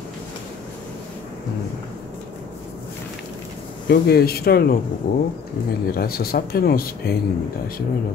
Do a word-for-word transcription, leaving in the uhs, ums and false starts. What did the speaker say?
음. 요게 sural nerve고 요게 이제 lesser saphenous vein입니다. Sural.